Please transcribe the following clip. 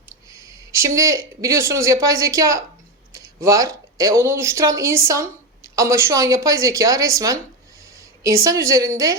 Şimdi biliyorsunuz yapay zeka var. Onu oluşturan insan ama şu an yapay zeka resmen insan üzerinde.